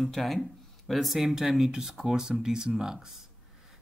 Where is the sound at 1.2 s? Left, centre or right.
Centre.